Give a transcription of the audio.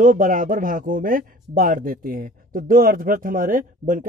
दो बराबर भागों में बांट देते हैं। तो दो अर्धवृत्त हमारे बनकर।